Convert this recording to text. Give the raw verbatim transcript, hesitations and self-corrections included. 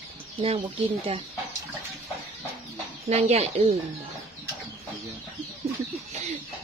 นางบอกกินจ้ะ นางย่างอื่นบ่